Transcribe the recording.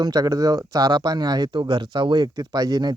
तुमच्याकडे जो चारा पाणी आहे तो घरचा वैयक्तिक पाहिजे, नाही.